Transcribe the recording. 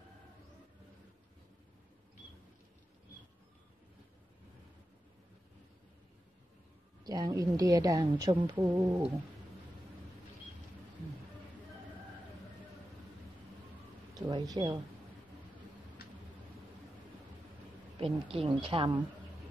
ยางอินเดียด่างชมพู สวยเชียว เป็นกิ่งชำ